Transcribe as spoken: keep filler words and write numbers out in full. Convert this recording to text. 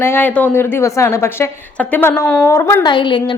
തോന്നിയൊരു ദിവസമാണ്. പക്ഷെ സത്യം പറഞ്ഞാൽ ഓർമ്മ ഉണ്ടായില്ല ഇങ്ങനെ.